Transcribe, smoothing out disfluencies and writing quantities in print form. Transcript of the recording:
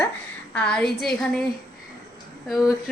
আর এই যে এখানে ও একটু।